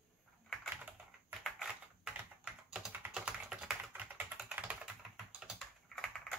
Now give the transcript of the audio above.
(no speech)